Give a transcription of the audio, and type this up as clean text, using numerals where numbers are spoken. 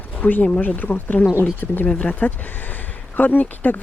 Później może drugą stroną ulicy będziemy wracać. Chodniki tak.